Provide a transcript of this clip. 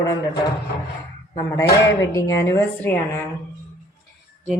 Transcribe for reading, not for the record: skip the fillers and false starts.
ഉണ്ട് കേട്ടോ. നമ്മുടെ വെഡിങ് ആനിവേഴ്സറി ആണ്.